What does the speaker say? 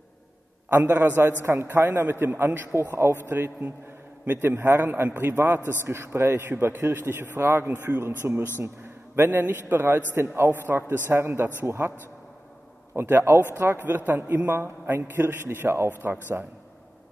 Andererseits kann keiner mit dem Anspruch auftreten, mit dem Herrn ein privates Gespräch über kirchliche Fragen führen zu müssen, wenn er nicht bereits den Auftrag des Herrn dazu hat. Und der Auftrag wird dann immer ein kirchlicher Auftrag sein.